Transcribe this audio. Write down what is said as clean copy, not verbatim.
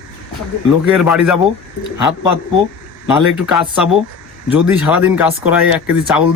লোকের বাড়ি যাব, হাত পাতবো, নাহলে একটু কাজ চাবো। যদি সারাদিন কাজ করায় 1 কেজি চাউল।